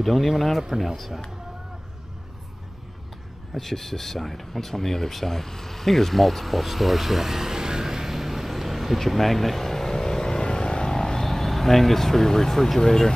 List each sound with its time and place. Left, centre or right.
0.0 s speech: centre
0.7 s speech: centre
3.5 s speech: centre; by 11.0 s left
11.1 s speech: centre